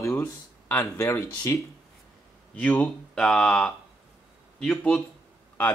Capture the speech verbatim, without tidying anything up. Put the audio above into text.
And very cheap. You, uh, you put a